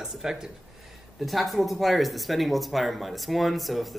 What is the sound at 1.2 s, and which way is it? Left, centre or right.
Speech, centre.